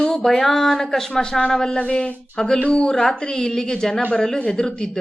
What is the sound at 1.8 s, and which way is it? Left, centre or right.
A woman's voice, left.